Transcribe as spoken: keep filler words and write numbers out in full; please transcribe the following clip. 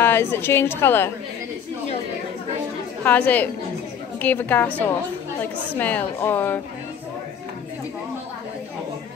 Has it changed colour? No. Has it gave a gas off, like a smell or?